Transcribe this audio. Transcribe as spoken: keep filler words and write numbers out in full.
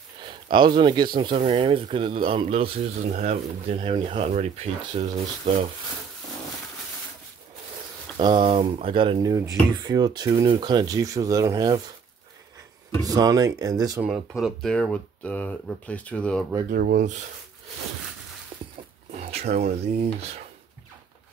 I was gonna get some stuff from your enemies because um, Little Caesars doesn't have didn't have any hot and ready pizzas and stuff. Um, I got a new G Fuel, two new kind of G Fuels that I don't have. Sonic, and this one I'm gonna put up there with uh, replace two of the regular ones. Try one of these.